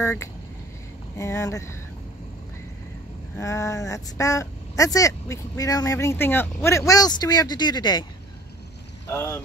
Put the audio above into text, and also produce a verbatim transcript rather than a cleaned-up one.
And uh, that's about, that's it. We, we don't have anything else. What, what else do we have to do today? Um.